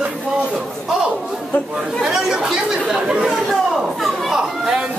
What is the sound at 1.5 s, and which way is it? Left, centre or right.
Speech, left.